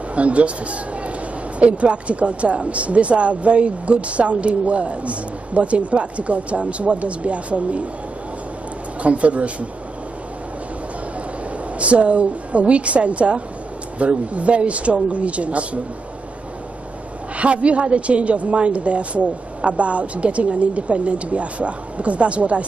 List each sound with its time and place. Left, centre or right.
0.1 s speech: right
9.0 s speech: right
11.8 s speech: right
17.4 s speech: right